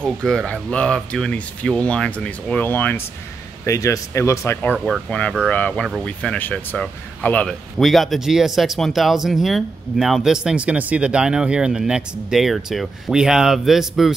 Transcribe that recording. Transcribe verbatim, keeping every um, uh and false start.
Good. I love doing these fuel lines and these oil lines. They just, it looks like artwork whenever, uh, whenever we finish it. So I love it. We got the G S X one thousand here. Now this thing's gonna see the dyno here in the next day or two. We have this boost.